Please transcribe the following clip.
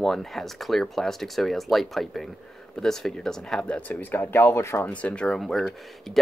One has clear plastic, so he has light piping, but this figure doesn't have that, so he's got Galvatron syndrome, where he